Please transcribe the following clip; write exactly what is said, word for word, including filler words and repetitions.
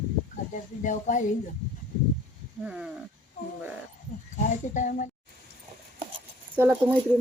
खात्या पिल्यावर काय येईल? हां, बर. खायच्या टायमाला. चला तर मैत्रीण.